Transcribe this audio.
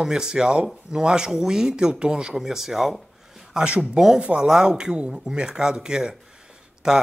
Comercial, não acho ruim ter o tônus comercial, acho bom falar o que o mercado quer. Tá.